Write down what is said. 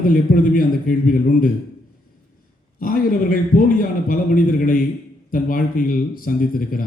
எப்பொழுதுமே அந்த கேள்விகள் உண்டு. ஆயர் அவர்கள் போலியான பல மனிதர்களை தன் வாழ்க்கையில் சந்தித்திருக்கிறார்.